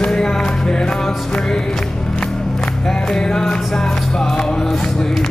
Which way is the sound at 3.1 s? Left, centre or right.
Centre.